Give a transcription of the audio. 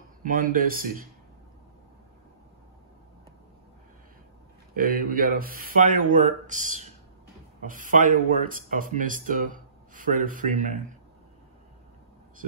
Mondesi. Hey, we got a fireworks of Mr. Freddie Freeman.